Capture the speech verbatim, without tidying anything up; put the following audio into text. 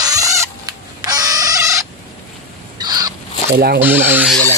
Kailangan ko muna kayong hiwalay.